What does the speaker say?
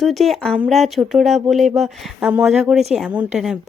যে আমরা ছোটরা বলে বা মজা করেছি এমনটা না।